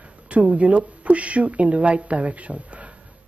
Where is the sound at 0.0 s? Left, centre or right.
Right.